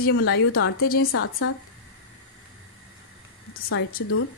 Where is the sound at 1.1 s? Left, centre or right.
Left.